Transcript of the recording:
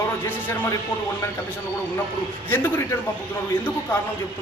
JC Sharma report one man commission కూడా ఉన్నప్పుడు ఎందుకు రిటర్న్ పంపుతున్నారు? ఎందుకు కారణం చెప్తున్నారు?